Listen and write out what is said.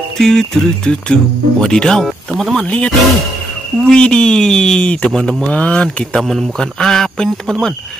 Wadidaw, teman-teman, lihat ini. Widih, teman-teman, kita menemukan apa ini teman-teman?